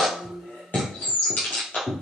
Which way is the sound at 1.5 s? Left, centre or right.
Centre.